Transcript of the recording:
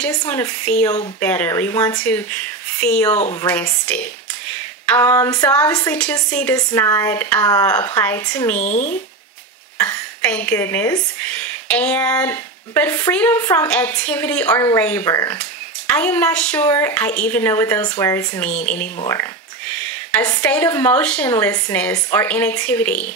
Just want to feel better. We want to feel rested. So obviously 2C does not apply to me. Thank goodness. But freedom from activity or labor. I am not sure I even know what those words mean anymore. A state of motionlessness or inactivity.